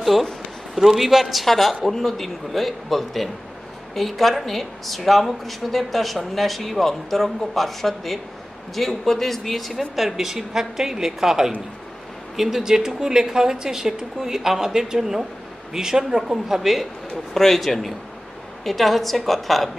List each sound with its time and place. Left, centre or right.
0.0 s a woman's voice: centre
17.3 s speech: centre